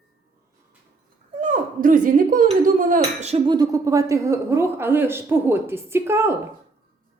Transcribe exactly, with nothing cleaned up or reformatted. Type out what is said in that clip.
Ну, друзі, ніколи не думала, що буду купувати горох, але ж погодьтесь, цікаво.